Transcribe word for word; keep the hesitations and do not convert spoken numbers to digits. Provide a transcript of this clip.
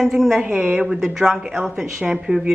Cleansing the hair with the Drunk Elephant shampoo of your